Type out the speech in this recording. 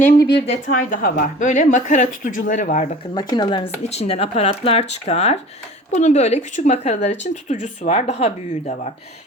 Önemli bir detay daha var. Böyle makara tutucuları var. Bakın makinalarınızın içinden aparatlar çıkar. Bunun böyle küçük makaralar için tutucusu var. Daha büyüğü de var.